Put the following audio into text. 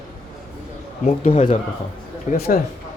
মুগ্ধ হয়ে যাওয়ার কথা, ঠিক আছে?